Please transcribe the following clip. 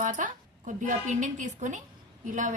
తర్వాత కొద్దిగా పిండిని తీసుకొని ఇలా.